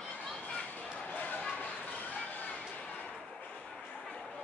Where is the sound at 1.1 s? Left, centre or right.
Left.